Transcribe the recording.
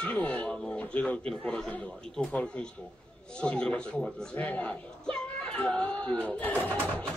次のJWP の後楽園では伊藤薫選手とシングルマッチが決まってますね。はい。今復旧は。